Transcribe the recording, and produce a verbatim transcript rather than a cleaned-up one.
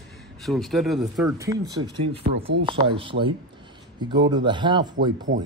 So instead of the thirteen sixteenths for a full-size slate, you go to the halfway point.